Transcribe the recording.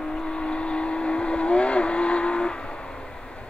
(no speech)